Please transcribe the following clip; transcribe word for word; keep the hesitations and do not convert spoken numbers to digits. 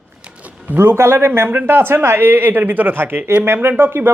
Blue কালারের মেমব্রেনটা আছে না, এ- এটার ভিতরে থাকে। এই মেমব্রেনটাও কি?